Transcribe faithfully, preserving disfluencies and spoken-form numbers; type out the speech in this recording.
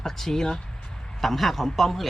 ผักชีเนาะ ตำฮากหอมป้อม